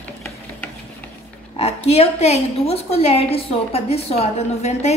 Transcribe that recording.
Aqui eu tenho 2 colheres de sopa de soda 99.